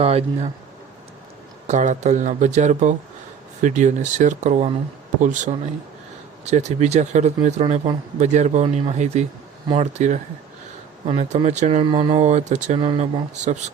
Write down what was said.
આજના કાળા તલના બજાર ભાવ. વિડીયોને શેર કરવાનું ભૂલશો નહીં, જેથી બીજા ખેડૂત મિત્રોને પણ બજાર ભાવની માહિતી મળતી રહે. અને તમે ચેનલમાં ન હોય તો ચેનલને પણ સબસ્ક્રાઈબ.